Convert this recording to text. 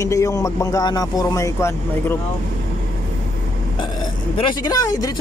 Hindi yung magbanggaan na puro may kwan, may group. Pero sige na, diretso.